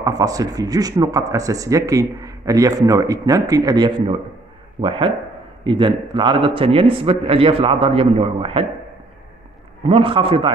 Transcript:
أفاصيل في جوج نقط أساسية، كاين ألياف النوع 2، كاين ألياف النوع 1. إذا العارضة الثانية نسبة الألياف العضلية من نوع 1 منخفضة.